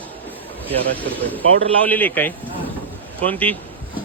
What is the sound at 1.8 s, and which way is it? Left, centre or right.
Speech, centre.